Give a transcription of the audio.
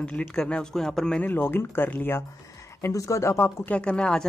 Delete करना है उसको यहाँ पर मैंने लॉगिन कर लिया। एंड उसके बाद अब आपको क्या करना है, आ